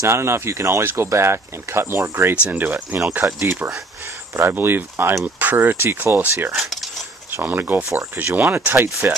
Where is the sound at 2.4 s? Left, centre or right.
Right.